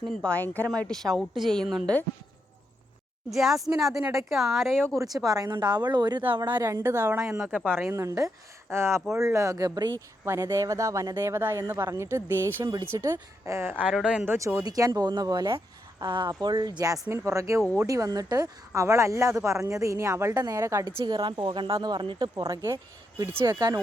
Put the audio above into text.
ഭയങ്കരമായിട്ട് ഷൗട്ട് ചെയ്യുന്നുണ്ട്. ജാസ്മിൻ അതിനിടയ്ക്ക് ആരെയോ കുറിച്ച് പറയുന്നുണ്ട്. അവൾ ഒരു തവണ രണ്ട് തവണ എന്നൊക്കെ പറയുന്നുണ്ട്. അപ്പോൾ ഗബ്രി വനദേവത വനദേവത എന്ന് പറഞ്ഞിട്ട് ദേഷ്യം പിടിച്ചിട്ട് ആരോടോ എന്തോ ചോദിക്കാൻ പോകുന്ന പോലെ. അപ്പോൾ ജാസ്മിൻ പുറകെ ഓടി വന്നിട്ട് അവളല്ല അത് പറഞ്ഞത്, ഇനി അവളുടെ നേരെ കടിച്ചു കീറാൻ പോകണ്ടെന്ന് പറഞ്ഞിട്ട് പുറകെ പിടിച്ചു വെക്കാൻ.